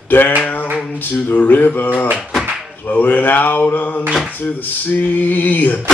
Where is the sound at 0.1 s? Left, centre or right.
Left.